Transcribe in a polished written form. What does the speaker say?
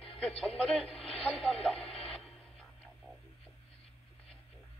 그 전말을 탐사합니다.